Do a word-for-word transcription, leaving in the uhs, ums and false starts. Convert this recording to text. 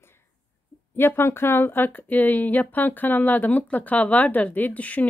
Yapan kanal, yapan kanallarda mutlaka vardır diye düşünüyorum.